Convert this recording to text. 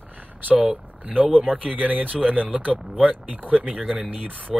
So know what market you're getting into and then look up what equipment you're going to need for